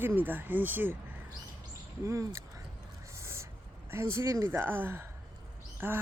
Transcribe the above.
입니다. 현실. 현실입니다.